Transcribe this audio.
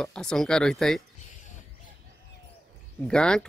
ଆଶଙ୍କା ରହିଥାଏ। ଗାଁଠୁ।